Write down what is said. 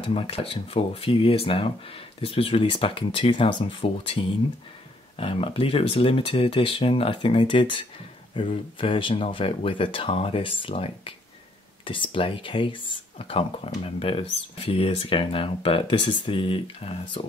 In my collection for a few years now. This was released back in 2014. I believe it was a limited edition. I think they did a version of it with a TARDIS like display case. I can't quite remember, it was a few years ago now, but this is the sort of